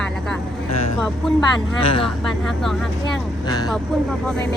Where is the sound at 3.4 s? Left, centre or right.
Centre.